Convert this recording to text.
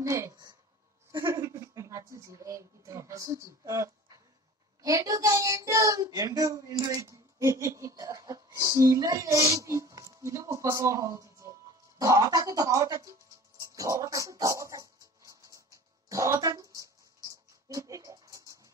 ନାଚୁଛି, ଏ ଗୀତ ହସୁଛି। ଏଣ୍ଡୁ କାଇଁ? ଏଣ୍ଡୁ। ଏଣ୍ଡୁ, ଏଣ୍ଡୁ ହେଇଛି। ଇଲୋ ଏଇଠି, ଇଲୋ ବୋପା, କଣ ହଉଛି ଯେ? ଧ ତାକୁ, ଧ ତାକୁ, ଧ ତାକୁ, ଧ ତାକୁ, ଧ ତାକୁ।